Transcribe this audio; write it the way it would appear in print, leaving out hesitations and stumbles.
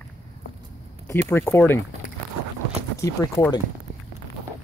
Keep recording. Keep recording.